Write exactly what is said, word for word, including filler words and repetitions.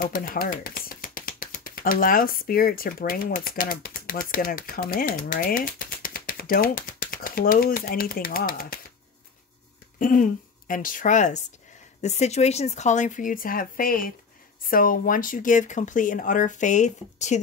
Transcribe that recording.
Open heart. Allow spirit to bring what's gonna what's gonna come in, right? Don't close anything off. And trust. The situation is calling for you to have faith. So once you give complete and utter faith to